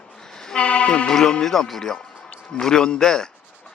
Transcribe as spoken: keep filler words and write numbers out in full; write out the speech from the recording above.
이게 무료입니다, 무료. 무료인데.